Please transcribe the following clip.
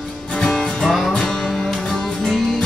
Follow me.